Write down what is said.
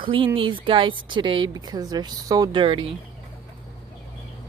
Clean these guys today because they're so dirty.